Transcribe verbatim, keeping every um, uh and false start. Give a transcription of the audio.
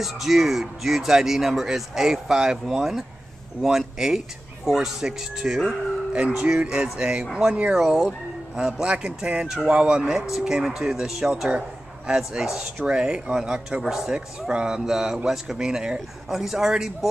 Jude. Jude's I D number is A five one one eight four six two, and Jude is a one-year-old uh, black and tan Chihuahua mix who came into the shelter as a stray on October sixth from the West Covina area. Oh, he's already born.